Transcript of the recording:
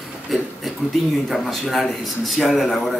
El escrutinio internacional es esencial a la hora